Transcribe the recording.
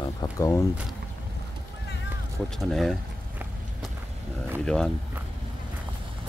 가까운 포천에 이러한.